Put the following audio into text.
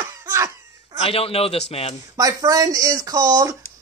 I don't know this man. My friend is called.